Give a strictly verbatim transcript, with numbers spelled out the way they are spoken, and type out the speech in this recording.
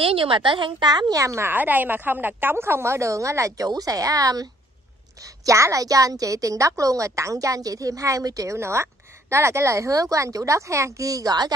Nếu như mà tới tháng tám nha, mà ở đây mà không đặt cống, không mở đường á, là chủ sẽ trả lại cho anh chị tiền đất luôn, rồi tặng cho anh chị thêm hai mươi triệu nữa. Đó là cái lời hứa của anh chủ đất ha, ghi rõ.